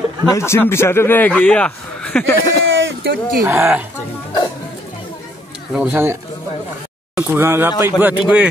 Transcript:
Mai chim bisa de ne ge ya. Ku ga ga pai bua tu ge.